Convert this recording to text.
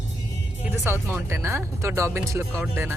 ಇದು ಸೌತ್ ಮೌಂಟೇನಾ ಅಥವಾ ಡಾಬಿನ್ಸ್ ಲುಕ್ಔಟ್ ದೇನಾ?